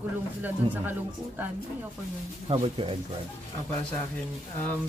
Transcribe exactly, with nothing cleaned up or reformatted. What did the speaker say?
Kulong sila dun sa kalungkutan. Ayoko nun. How about you, Edward? Ah, para sa akin, um,